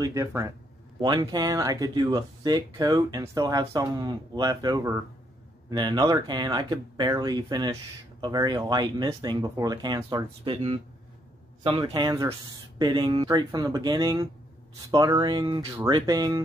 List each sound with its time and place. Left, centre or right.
0.0 s speech: centre